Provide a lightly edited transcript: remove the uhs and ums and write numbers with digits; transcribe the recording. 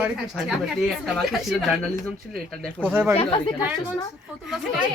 Ultimately একটা বাকি ছিল, জার্নালিজম ছিল, এটা। কোথায় বাড়ি? ফতুল্লা।